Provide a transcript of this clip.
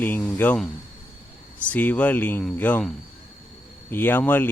லிங்கம், சிவலிங்கம், யம.